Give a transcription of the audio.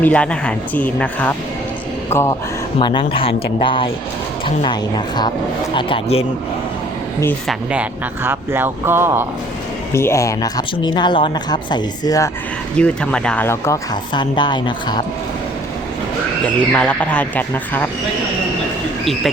มีร้านอาหารจีนนะครับ ก็มานั่งทานกันได้ข้างในนะครับ อากาศเย็น มีแสงแดดนะครับ แล้วก็ มีแอร์นะครับ ช่วงนี้หน้าร้อนนะครับ ใส่เสื้อยืดธรรมดาแล้วก็ขาสั้นได้นะครับ อย่าลืมมารับประทานกันนะครับ อีกเป็น